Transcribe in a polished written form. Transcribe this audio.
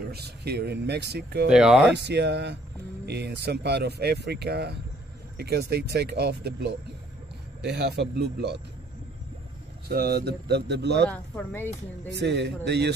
Here in Mexico, They are? Asia, in some part of Africa, because they take off the blood. They have a blue blood. So the blood, For medicine, they use.